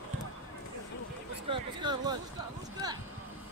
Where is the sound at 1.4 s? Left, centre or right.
Centre.